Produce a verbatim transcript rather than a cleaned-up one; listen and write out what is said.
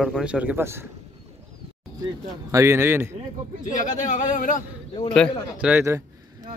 Con eso a ver qué pasa. Ahí viene, viene. Sí, acá tengo, acá tengo, mirá. Trae, trae, trae.